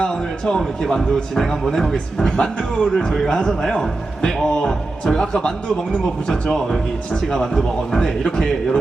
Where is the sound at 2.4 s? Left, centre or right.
Centre.